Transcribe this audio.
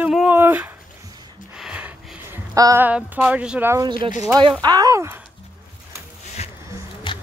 More. Probably just what I was going to take a while. Ah!